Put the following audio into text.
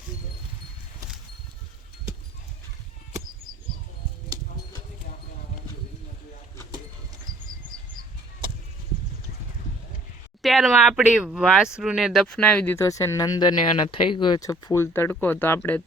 અત્યારમાં આપણી વાસરુને દફનાવી દીધો છે નંદને અને થઈ ગયો છે ફૂલ તડકો, તો આપણે.